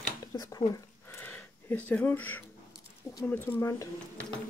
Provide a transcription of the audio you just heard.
Das ist cool. Hier ist der Hirsch. Auch noch mit so einem Band.